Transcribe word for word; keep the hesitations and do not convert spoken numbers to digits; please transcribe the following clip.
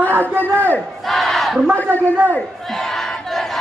G D, Remaja G D.